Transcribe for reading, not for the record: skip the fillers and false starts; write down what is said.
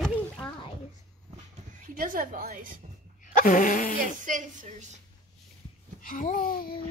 His eyes. He does have eyes. He has sensors. Hello.